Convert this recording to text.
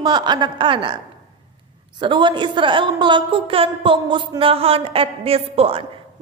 Anak-anak. Seruan Israel melakukan pemusnahan etnis pun.